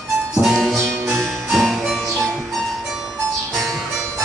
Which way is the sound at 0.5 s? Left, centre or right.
Centre.